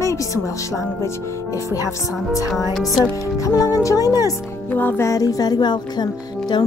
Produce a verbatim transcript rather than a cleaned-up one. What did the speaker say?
Maybe some Welsh language if we have some time. So come along and join us. You are very, very welcome. Don't